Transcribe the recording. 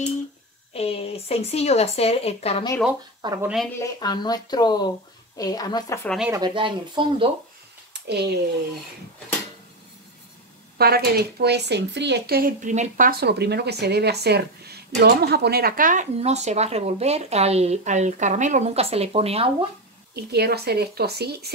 Sencillo de hacer el caramelo para ponerle a nuestra flanera, ¿verdad? En el fondo, para que después se enfríe. Este es el primer paso, lo primero que se debe hacer. Lo vamos a poner acá, no se va a revolver al caramelo, nunca se le pone agua. Y quiero hacer esto así.